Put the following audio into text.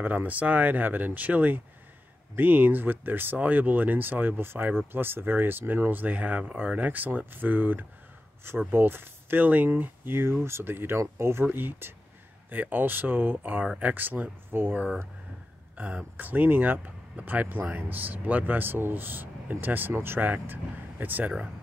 Have it on the side, have it in chili. Beans, with their soluble and insoluble fiber, plus the various minerals they have, are an excellent food for both filling you so that you don't overeat. They also are excellent for cleaning up the pipelines, blood vessels, intestinal tract, etc.